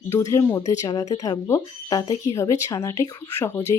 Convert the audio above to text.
দুধের মধ্যে চালাতে থাকবো, তাতে কি হবে, ছানাটি খুব সহজেই।